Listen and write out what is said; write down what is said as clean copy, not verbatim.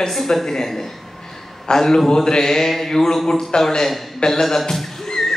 ಕಳಿಸಿ ಬರ್ತೀನಿ ಅಂದೆ. ಅಲ್ಲಿ ಹೋದರೆ ಇವಳು ಕುಟ್ತಾವಳೆ ಬೆಲ್ಲದ.